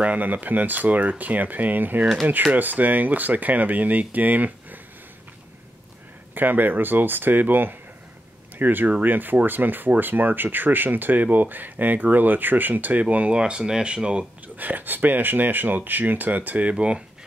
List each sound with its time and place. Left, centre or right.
0.0 s speech: right
6.3 s speech: right
13.4 s speech: centre
14.6 s speech: right